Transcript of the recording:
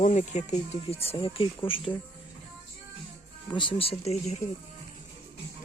Коник який, дивіться, який коштує 89 гривень.